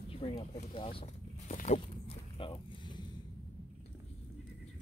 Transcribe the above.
Did you bring out paper towels? Nope. Oh.